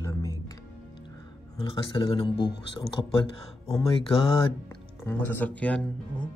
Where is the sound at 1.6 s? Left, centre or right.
Centre.